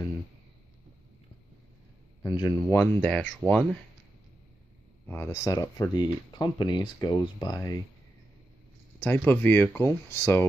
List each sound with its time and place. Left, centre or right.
2.2 s speech: centre
2.8 s speech: centre
5.0 s speech: centre
9.0 s speech: centre